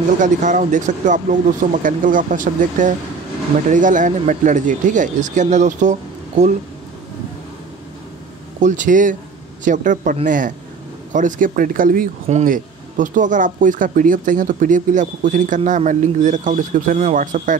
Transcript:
Mechanical का दिखा रहा हूँ, देख सकते हो आप लोग दोस्तों। मैकेनिकल का फर्स्ट सब्जेक्ट है material and metallurgy, ठीक है। इसके अंदर दोस्तों कुल 6 चैप्टर पढ़ने हैं और इसके प्रैक्टिकल भी होंगे। दोस्तों अगर आपको इसका पीडीएफ चाहिए तो पीडीएफ के लिए आपको कुछ नहीं करना है, मैं लिंक दे रखा हूँ डिस्क्रिप्शन में, व्हाट्सएप का।